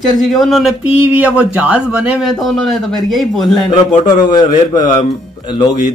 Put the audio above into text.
चर्ची के उन्होंने पी हुई है, वो जहाज बने हुए, तो उन्होंने तो फिर यही बोलना है। रिपोर्टर रेल पर लोग।